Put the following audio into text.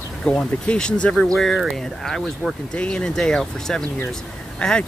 Go on vacations everywhere, and I was working day in and day out for 7 years. I had